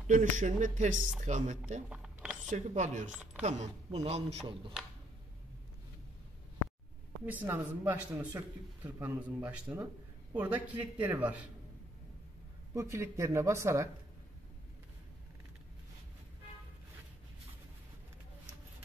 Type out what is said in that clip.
Dönüş yönüne ters istikamette söküp alıyoruz. Tamam, bunu almış olduk. Misinamızın başlığını söktük, tırpanımızın başlığını. Burada kilitleri var. Bu kilitlerine basarak